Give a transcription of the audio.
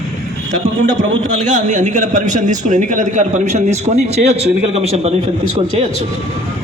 తప్పకుండా ప్రభుత్వాలుగా ఎన్నికల పర్మిషన్ తీసుకుని, ఎన్నికల అధికారులు పర్మిషన్ తీసుకొని చేయొచ్చు, ఎన్నికల కమిషన్ పర్మిషన్ తీసుకొని చేయొచ్చు.